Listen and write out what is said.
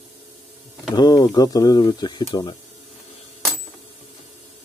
Oh, got a little bit of heat on it.